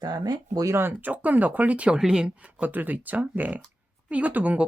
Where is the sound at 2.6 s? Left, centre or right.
Right.